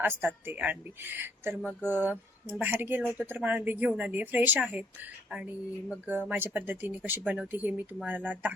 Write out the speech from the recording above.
असतात ते अळंबी. तर मग बाहेर गेलो होतो तर अळंबी घेऊन आली आहे, फ्रेश आहेत. आणि मग माझ्या पद्धतीने कशी बनवते हे मी तुम्हाला.